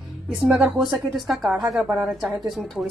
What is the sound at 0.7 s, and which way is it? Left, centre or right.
A woman's voice, centre.